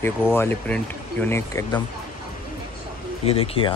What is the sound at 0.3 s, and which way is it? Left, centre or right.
Speech, centre.